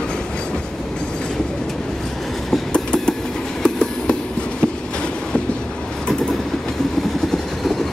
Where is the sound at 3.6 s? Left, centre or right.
Centre.